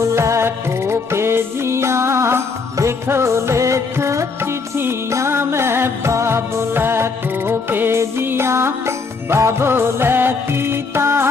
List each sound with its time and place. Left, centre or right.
0.0 s music: right